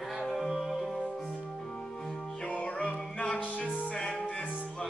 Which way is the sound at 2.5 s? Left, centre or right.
Left.